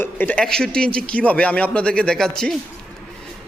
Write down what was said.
এটা 61 ইঞ্চি কীভাবে আমি আপনাদেরকে দেখাচ্ছি।